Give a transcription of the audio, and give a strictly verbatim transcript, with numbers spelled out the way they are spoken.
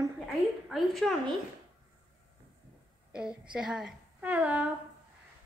Are you are you showing me? Hey, say hi. Hello.